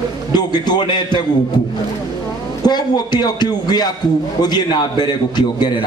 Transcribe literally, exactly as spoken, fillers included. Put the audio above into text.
Ndũngĩtuonete gũkũ. Koguo kĩo kĩu gĩaku ũthiĩ na mbere gũkĩongerera.